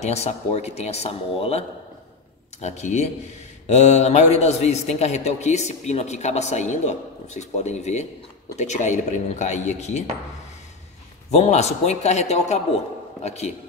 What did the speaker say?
Tem essa porca e tem essa mola aqui. A maioria das vezes tem carretel que esse pino aqui acaba saindo, ó, como vocês podem ver. Vou até tirar ele para ele não cair aqui. Vamos lá, suponha que o carretel acabou aqui.